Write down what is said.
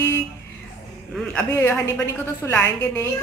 अभी हनी बनी को तो सुलाएंगे नहीं।